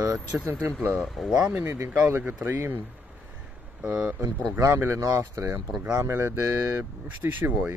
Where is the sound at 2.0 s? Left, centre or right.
Right.